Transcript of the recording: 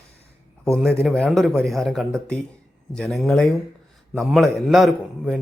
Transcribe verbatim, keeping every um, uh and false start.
അപ്പോൾ ഒന്ന് ഇതിന് വേണ്ട ഒരു പരിഹാരം കണ്ടെത്തി ജനങ്ങളെയും നമ്മളെ എല്ലാവർക്കും വേണ്ടി.